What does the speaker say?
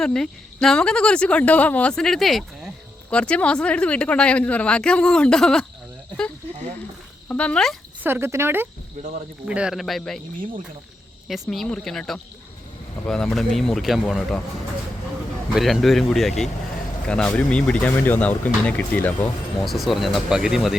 പറഞ്ഞേ നമുക്കൊന്ന് കുറച്ച് കൊണ്ടുപോവാം മോസിന്റെ അടുത്തേ, കുറച്ച് മോസത്തിന്റെ അടുത്ത് വീട്ടിൽ കൊണ്ടുപോയാൽ മതി പറഞ്ഞു. ബാക്കി നമുക്ക് കൊണ്ടുപോവാം. അപ്പൊ നമ്മള് സ്വർഗത്തിനോട് വിട പറഞ്ഞു, bye bye. മീൻ മുറിക്കണം. യെസ്, മീൻ മുറിക്കണം കേട്ടോ. അപ്പോൾ നമ്മുടെ മീൻ മുറിക്കാൻ പോകണം കേട്ടോ. ഇവർ രണ്ടുപേരും കൂടിയാക്കി, കാരണം അവർ മീൻ പിടിക്കാൻ വേണ്ടി വന്ന അവർക്ക് മീനെ കിട്ടിയില്ല. അപ്പോൾ മോസസ് പറഞ്ഞു എന്നാൽ പകുതി മതി.